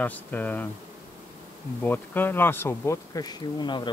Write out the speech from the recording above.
Această botcă, lasă o botcă și una vreau.